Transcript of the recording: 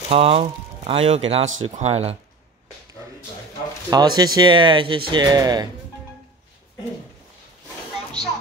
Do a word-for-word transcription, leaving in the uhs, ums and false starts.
好，阿优给他十块了。好，谢谢，谢谢。